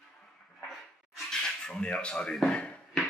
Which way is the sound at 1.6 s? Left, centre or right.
Centre.